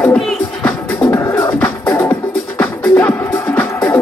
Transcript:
8.